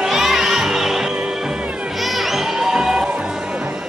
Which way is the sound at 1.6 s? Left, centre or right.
Right.